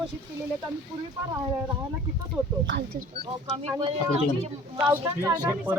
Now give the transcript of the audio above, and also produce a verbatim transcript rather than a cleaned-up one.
घोषित केलेले आहेत. आम्ही पूर्वी पण राहायला राहायला तिथंच होतो आणि ते आमची गावठाण जागा आणि.